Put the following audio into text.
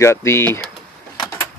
Got the